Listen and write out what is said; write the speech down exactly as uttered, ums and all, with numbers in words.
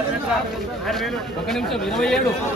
ఒక నిమిషం. ఇరవై ఏడు.